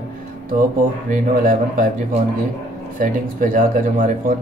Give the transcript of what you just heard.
तो Oppo Reno 11 5G phone की settings पे जाकर जो हमारे फ़ोन।